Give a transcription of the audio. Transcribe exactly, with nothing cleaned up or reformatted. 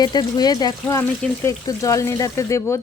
এটা ধুয়ে দেখো আমি কিন্তু একটু জল নিড়াতে দেবো।